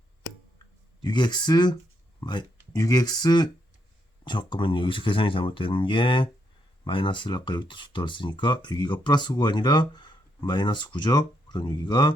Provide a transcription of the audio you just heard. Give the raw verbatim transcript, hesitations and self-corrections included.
육 엑스 육 엑스, 잠깐만요. 여기서 계산이 잘못된 게 마이너스를 아까 여기 줬다 그랬으니까 여기가 플러스 구가 아니라 마이너스 구죠. 그럼 여기가.